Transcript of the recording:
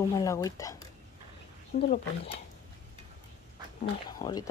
La agüita. ¿Dónde lo pondré? Bueno, ahorita.